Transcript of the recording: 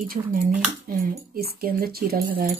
जो मैंने इसके अंदर चीरा लगाया।